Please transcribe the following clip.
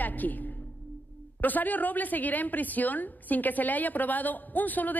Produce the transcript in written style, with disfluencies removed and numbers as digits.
Aquí. Rosario Robles seguirá en prisión sin que se le haya aprobado un solo